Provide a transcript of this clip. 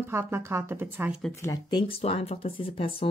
Partnerkarte bezeichnet. Vielleicht denkst du einfach, dass diese Person